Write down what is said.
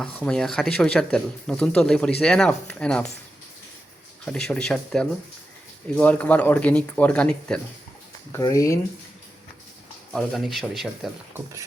কমাইয়া খাঁটি সরিষার তেল, নতুন তেল পড়িছে, এনাফ এনাফ। খাঁটি সরিষার তেল, এগুলো আবার অর্গানিক তেল, গ্রিন অর্গানিক সরিষার তেল, খুব।